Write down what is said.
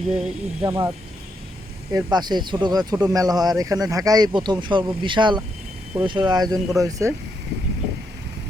যে ঈদ জামাত এর পাশে ছোট ছোট মেলা হয়। আর এখানে ঢাকায় প্রথম সর্ববিশাল পরিসরের আয়োজন করা হয়েছে।